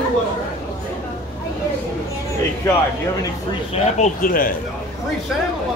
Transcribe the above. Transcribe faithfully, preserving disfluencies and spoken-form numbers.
Hey, Chuck, do you have any free samples today? Free samples?